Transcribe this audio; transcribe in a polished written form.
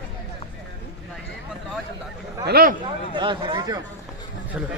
चलो। चलो।